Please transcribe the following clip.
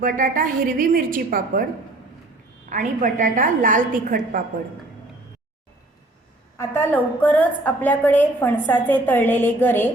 बटाटा हिरवी मिरची पापड आणि बटाटा लाल तिखट पापड. आता लवकरच आपल्याकडे फणसाचे तळलेले गरे.